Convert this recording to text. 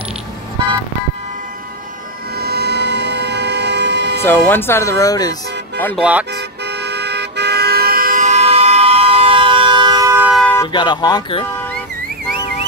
So one side of the road is unblocked. We've got a honker.